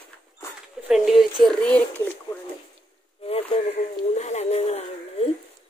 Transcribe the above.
ഫ്രണ്ടിൽ ഒരു ചെറിയൊരു കിളിക്കൂടുണ്ട്. അതിനകത്ത് നമുക്ക് മൂന്നാല് അംഗങ്ങളാണുള്ളത്.